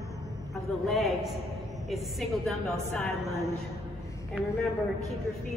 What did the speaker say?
of the legs is single dumbbell side lunge. And remember, keep your feet